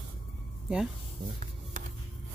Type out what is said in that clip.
Yeah?